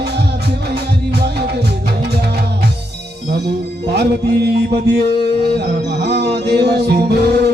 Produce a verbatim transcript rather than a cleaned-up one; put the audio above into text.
శివయ్య నీ మాయ తెలియదయ్యా. నమో పార్వతీపతియే. మహాదేవ. శంభో.